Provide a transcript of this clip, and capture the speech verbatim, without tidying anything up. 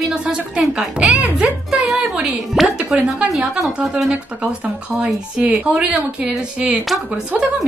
のさん色展開。えー、絶対アイボリー。だってこれ中に赤のタートルネックとか合わせても可愛いし、羽織でも着れるし、なんかこれ袖が